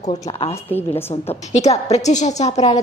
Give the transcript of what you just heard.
కోట్ల ఆస్తి వీళ్ళ సొంతం. ఇక ప్రత్యూష చాపరాల.